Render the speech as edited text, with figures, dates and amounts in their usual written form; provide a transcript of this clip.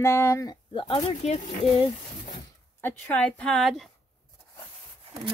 And then the other gift is a tripod.